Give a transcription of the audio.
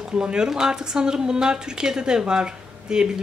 Kullanıyorum. Artık sanırım bunlar Türkiye'de de var diye biliyorum.